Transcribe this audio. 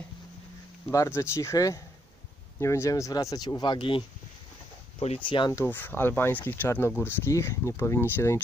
Bardzo cichy. Nie będziemy zwracać uwagi policjantów albańskich, czarnogórskich. Nie powinni się do niczego.